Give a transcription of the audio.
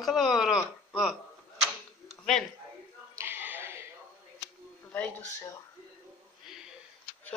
Aquela hora, ó. Ó. Tá vendo? Véi do céu.